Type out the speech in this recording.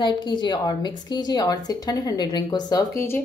Add कीजिए और mix कीजिए और इसे ठंडे ठंडे ड्रिंक को सर्व कीजिए।